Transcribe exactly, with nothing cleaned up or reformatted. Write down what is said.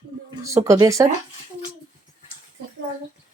सुकं बेसन.